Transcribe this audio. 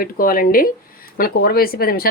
పెట్టుకోవాలండి. మన కూర వేసి 10 నిమిషాలు.